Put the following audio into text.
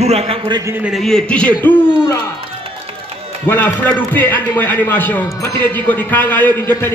Doura kanko reggini men e wiye DJ Doura. Voilà, Fuladu pe andi moye animation matériel ji goɗɗi kangayo ɗi jottani.